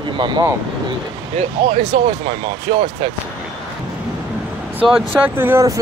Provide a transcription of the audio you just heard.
Be my mom. It's always my mom. She always texts me. So I checked the notification.